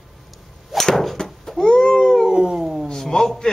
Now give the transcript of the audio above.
Woo! Smoked it.